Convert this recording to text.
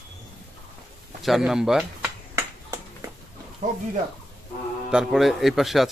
4 number. সব দুই দাঁত। তারপরে এই পাশে আছে।